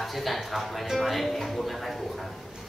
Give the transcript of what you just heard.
ชื่อกันครับวันนี้มาเล่นเพลงพูดไม่ค่อยถูกครับ